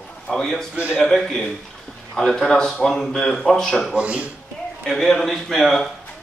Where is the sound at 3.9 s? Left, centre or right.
Right.